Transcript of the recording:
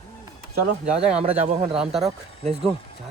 চলো যাওয়া যাক, আমরা যাবো এখন রামতারক। Let's go.